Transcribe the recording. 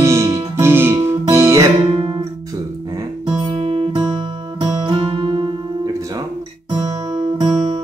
E, E, F. 네. 이렇게 되죠.